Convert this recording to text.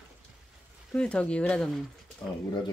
그 저기 을하정. 어, 을하정.